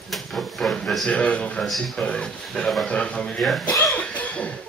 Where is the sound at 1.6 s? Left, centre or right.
Centre.